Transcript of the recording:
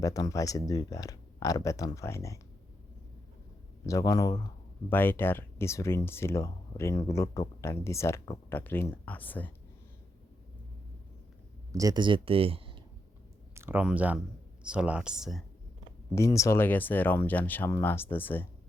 বেতন পাইছে দুইবার, আর বেতন পায় নাই। যখন ওর ভাইটার কিছু ঋণ ছিল, ঋণগুলো টুকটাক দিছে আর টুকটাক ঋণ আছে। যেতে যেতে রমজান চলে আসছে, দিন চলে গেছে, রমজান সামনে আসতেছে।